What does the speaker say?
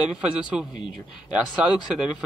Deve fazer o seu vídeo. É assado que você deve fazer.